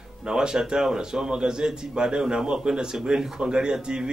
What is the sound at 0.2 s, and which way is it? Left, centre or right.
A man's voice, centre.